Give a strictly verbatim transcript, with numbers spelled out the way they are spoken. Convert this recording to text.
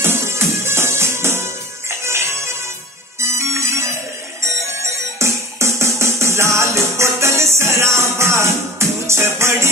लाल बोतल शराबा तू छे बड़ी।